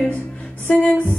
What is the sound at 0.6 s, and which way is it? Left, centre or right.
Music, left.